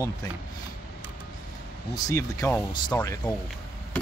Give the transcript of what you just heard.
One thing. We'll see if the car will start at all.